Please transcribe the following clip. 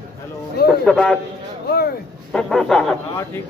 उसके बाद टिप्पू साहब।